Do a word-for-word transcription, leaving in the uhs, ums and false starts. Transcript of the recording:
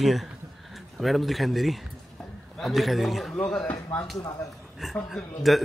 है मैडम तो दिखाई नहीं दे रही, अब दिखाई दे रही है।